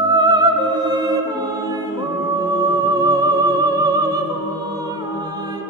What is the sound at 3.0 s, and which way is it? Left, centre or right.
Music, centre.